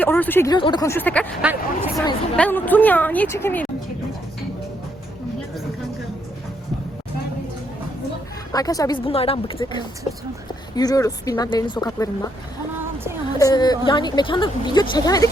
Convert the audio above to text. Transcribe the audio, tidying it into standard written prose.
Aurora Sushi'ye giriyoruz. Orada konuşuruz tekrar. Ben unuttum ya. Niye çekemiyorum? Arkadaşlar, biz bunlardan bıktık. Yürüyoruz bilmem nerenin sokaklarında. Yani mekanda video çekemedik.